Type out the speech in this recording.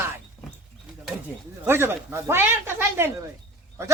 এই যে। হয়েছে ভাই। ভাই, একটা সাইল দেন।